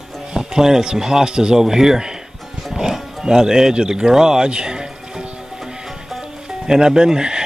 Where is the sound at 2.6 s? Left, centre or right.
Centre.